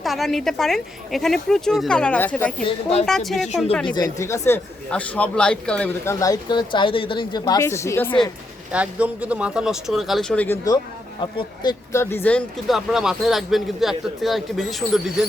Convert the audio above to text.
তারা নিতে পারেন। এখানে প্রচুর কালার আছে, দেখেন কোনটা ছেড়ে কোনটা নেবেন, ঠিক আছে? আর সব লাইট কালারের ভিতরে, কারণ লাইট কালারের চাহিদা ইদানিং যে বাড়ছে, ঠিক আছে, একদম কিন্তু মাথা নষ্ট করে কালেকশনে কিন্তু। আর প্রত্যেকটা ডিজাইন কিন্তু আপনারা মাথায় রাখবেন, কিন্তু একটা থেকে একটি বেশি সুন্দর ডিজাইন।